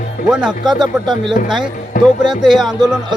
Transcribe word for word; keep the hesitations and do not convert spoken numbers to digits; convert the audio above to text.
One हक्काचा पट्टा मिळत नाही, तोपर्यंत हे आंदोलन.